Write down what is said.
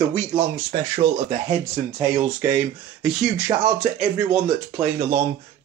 The week-long special of the Heads and Tails game. A huge shout out to everyone that's playing along.